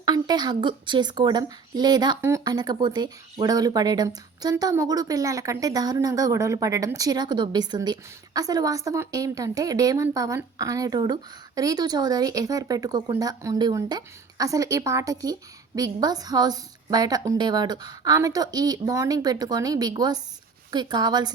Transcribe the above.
అంటే హగ్గు చేసుకోవడం లేదా ఊ అనకపోతే గొడవలు పడడం, సొంత మొగుడు పెళ్ళాల కంటే దారుణంగా గొడవలు పడడం చిరాకు దొబ్బిస్తుంది. అసలు వాస్తవం ఏమిటంటే డేమన్ పవన్ అనేటోడు రీతు చౌదరి ఎఫైర్ పెట్టుకోకుండా ఉండి ఉంటే అసలు ఈ పాటకి big boss house బయట ఉండేవాడు. ఆమెతో ఈ బాండింగ్ పెట్టుకొని బిగ్ బాస్కి కావాల్సిన.